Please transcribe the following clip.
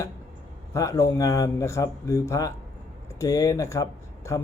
พระโรงงานนะครับ หรือพระ เก๊นะครับทำ